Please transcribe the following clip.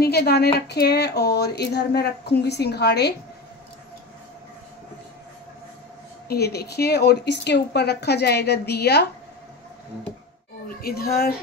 के दाने रखे हैं और इधर मैं रखूंगी सिंघाड़े, ये देखिए। और इसके ऊपर रखा जाएगा दिया। और इधर।